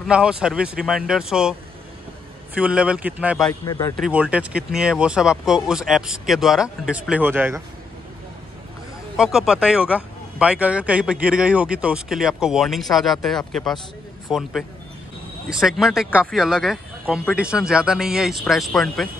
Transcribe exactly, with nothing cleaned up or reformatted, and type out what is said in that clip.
ना हो, service reminders हो, फ्यूल लेवल कितना है बाइक में, बैटरी वोल्टेज कितनी है, वो सब आपको उस ऐप्स के द्वारा डिस्प्ले हो जाएगा। आपको पता ही होगा, बाइक अगर कहीं पे गिर गई होगी तो उसके लिए आपको वार्निंग्स आ जाते हैं आपके पास फ़ोन पे। सेगमेंट एक काफ़ी अलग है, कंपटीशन ज़्यादा नहीं है इस प्राइस पॉइंट पे।